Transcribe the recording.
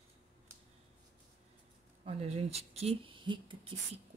Olha, gente, que rica que ficou.